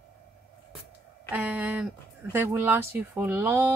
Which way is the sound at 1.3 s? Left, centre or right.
Centre.